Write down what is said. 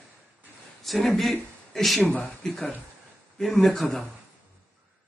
Senin bir eşin var, bir karın. Benim ne kadar var?